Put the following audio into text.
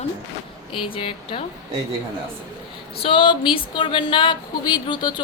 এই যে একটা, এই যে এখানে আছে। সো মিস করবেন না, খুবই দ্রুত।